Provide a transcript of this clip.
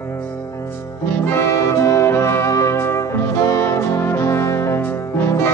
(no speech)